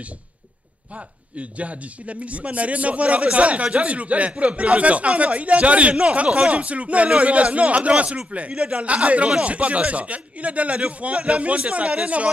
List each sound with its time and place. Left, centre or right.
0.9 s speech: right